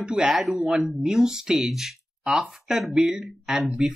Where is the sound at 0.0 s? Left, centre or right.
Centre.